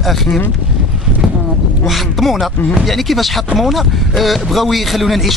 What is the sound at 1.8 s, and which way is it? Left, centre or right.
Speech, centre.